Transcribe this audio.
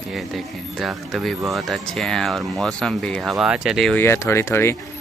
ये देखें दरख्त भी बहुत अच्छे हैं और मौसम भी, हवा चली हुई है थोड़ी थोड़ी।